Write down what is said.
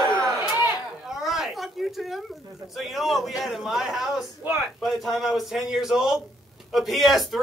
All right. Fuck you, Tim. So you know what we had in my house? What? By the time I was 10 years old? A PS3.